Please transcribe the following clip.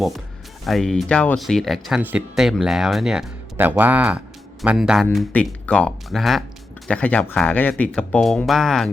บบไอ้เจ้า Seat Action System แล้วนะเนี่ย แต่ว่ามันดันติดเกาะนะฮะ จะขยับขาก็จะติดกระโปรงบ้าง